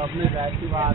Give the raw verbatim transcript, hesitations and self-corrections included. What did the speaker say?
अपने जाहिर सी बात।